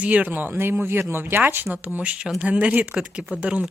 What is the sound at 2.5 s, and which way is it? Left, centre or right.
Speech, right.